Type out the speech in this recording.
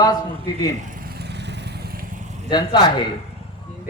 स्मृती दिन ज्यांचा आहे.